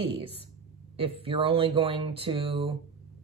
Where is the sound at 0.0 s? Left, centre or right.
Centre.